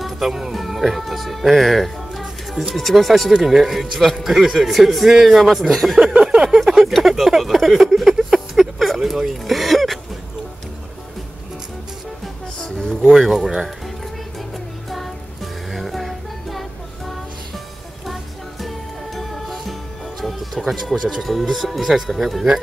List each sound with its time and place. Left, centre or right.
0.0 s a man's voice: centre
6.2 s a sound: centre
6.5 s speech: centre
7.0 s a sound: centre
12.5 s speech: centre
13.1 s a man's voice: centre
14.9 s music: centre
20.6 s a man's voice: centre